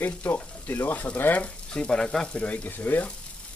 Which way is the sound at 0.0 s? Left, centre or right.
Left.